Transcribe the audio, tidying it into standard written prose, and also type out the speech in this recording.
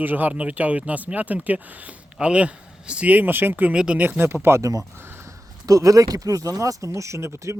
Дуже гарно витягують нас м'ятинки, але з цією машинкою ми до них не попадемо. Тут великий плюс для нас, тому що не потрібно.